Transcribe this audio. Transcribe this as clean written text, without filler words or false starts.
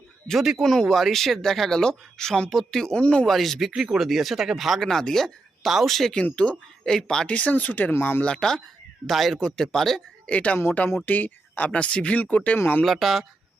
যদি কোনো ওয়ারিশের দেখা গেল সম্পত্তি অন্য ওয়ারিশ বিক্রি করে দিয়েছে তাকে ভাগ না দিয়ে, তাও সে কিন্তু এই পার্টিশন স্যুটের মামলাটা দায়ের করতে পারে। এটা মোটামুটি আপনার সিভিল কোর্টে মামলাটা।